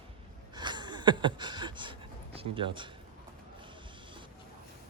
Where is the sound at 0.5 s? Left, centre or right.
Centre.